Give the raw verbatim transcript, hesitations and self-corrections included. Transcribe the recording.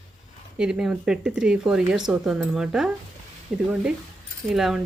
ఇది మేము పెట్టి three four years అవుతుందన్నమాట. ఇదిగోండి, ఇలా.